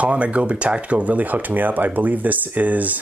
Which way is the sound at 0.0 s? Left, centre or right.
Right.